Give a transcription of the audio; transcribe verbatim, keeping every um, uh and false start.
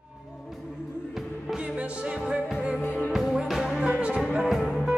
Give me champagne when I'm thirsty, babe.